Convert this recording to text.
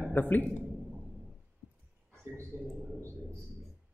Roughly? 16 into 6.